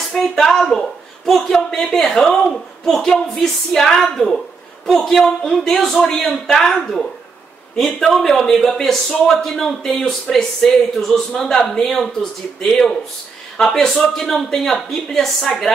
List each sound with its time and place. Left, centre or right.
0.1 s speech: centre